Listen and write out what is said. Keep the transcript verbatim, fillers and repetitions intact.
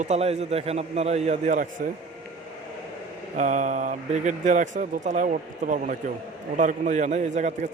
দোতলায় এই যে দেখেন আপনারা ইয়া দিয়ে রাখছে, ব্রিগেড দিয়ে রাখছে, দোতলায় উঠতে পারবো না কেউ, ওটার কোনো ইয়া নেই। এই জায়গা থেকে।